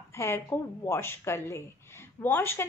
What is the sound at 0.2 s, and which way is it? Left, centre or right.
A woman's voice, left.